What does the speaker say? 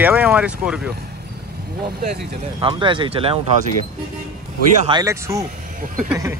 है भाई हमारी स्कॉर्पियो। वो हम तो ऐसे ही चले, हम तो ऐसे ही चले हैं उठा सी के। भैया हाईलैक्स हूँ।